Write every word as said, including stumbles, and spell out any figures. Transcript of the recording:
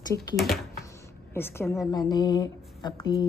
की। इसके अंदर मैंने अपनी।